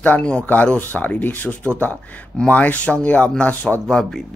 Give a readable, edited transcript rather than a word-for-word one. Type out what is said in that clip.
স্থানীয় কারো শারীরিক সুস্থতা, মায়ের সঙ্গে আপনার সদ্ভাব বৃদ্ধি।